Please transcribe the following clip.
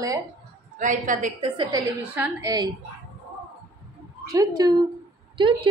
রাইফা দেখতেছে টেলিভিশন। এই টুটু টুটু।